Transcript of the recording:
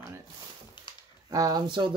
On it. So the